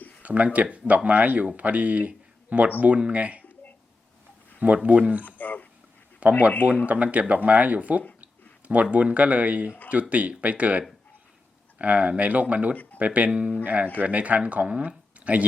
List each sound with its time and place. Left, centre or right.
0.2 s speech: right
4.6 s speech: right
5.2 s speech: left
6.2 s speech: right
12.7 s speech: left
13.0 s speech: right